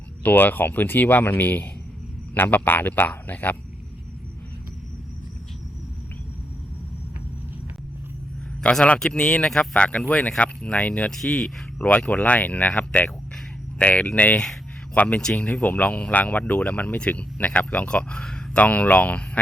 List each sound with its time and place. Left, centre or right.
0.2 s speech: left
8.6 s speech: centre
15.2 s speech: centre
15.4 s speech: left
18.5 s speech: left